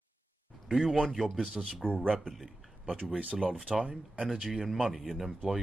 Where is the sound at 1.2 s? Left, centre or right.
Centre.